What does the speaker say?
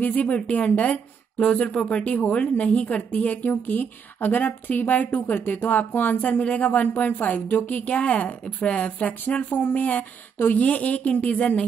Divisibility under closure property hold नहीं करती है, क्योंकि अगर आप 3/2 करते तो आपको आंसर मिलेगा 1.5, जो कि क्या है, फ्रैक्शनल फॉर्म में है, तो ये एक इंटीजर नहीं।